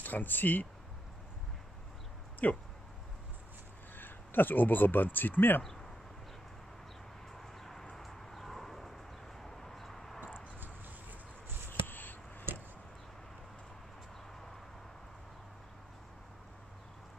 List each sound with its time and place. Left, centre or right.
0.0 s speech: left
2.4 s speech: left
3.9 s speech: left
5.6 s speech: centre
7.3 s a sound: centre
9.4 s vehicle: centre
11.8 s chop: left
12.5 s chop: right